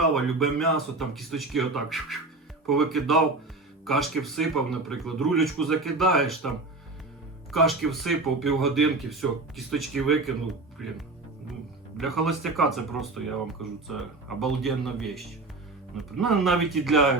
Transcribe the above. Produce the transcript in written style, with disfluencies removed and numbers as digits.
Любе м'ясо, там кісточки отак повикидав, кашки всипав, наприклад, рулечку закидаєш там, кашки всипав, півгодинки, все, кісточки викинув. Блін. Ну, для холостяка це просто, я вам кажу, це обалденна вещь. Ну, навіть і для